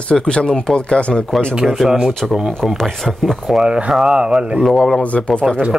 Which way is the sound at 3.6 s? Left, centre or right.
Right.